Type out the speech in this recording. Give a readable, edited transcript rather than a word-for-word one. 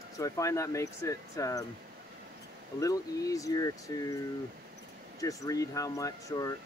So I find that makes it a little easier to just read how much or